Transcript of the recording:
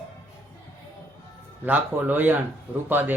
લાખો લોયણ રૂપાદે.